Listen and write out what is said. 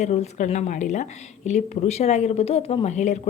ರೂಲ್ಸ್ಗಳನ್ನ ಮಾಡಿಲ್ಲ. ಇಲ್ಲಿ ಪುರುಷರಾಗಿರ್ಬೋದು ಅಥವಾ ಮಹಿಳೆಯರು ಕೂಡ.